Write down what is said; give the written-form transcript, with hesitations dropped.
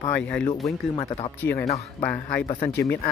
ហើយហើយលក់វិញគឺមកត10ជាងឯណោះបាទហើយបើសិនជាមាន។